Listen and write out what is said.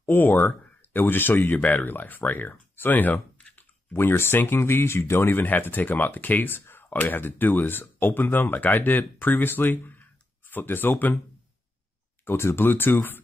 Or it will just show you your battery life right here. So anyhow, when you're syncing these, you don't even have to take them out the case. All you have to do is open them like I did previously, flip this open, go to the Bluetooth.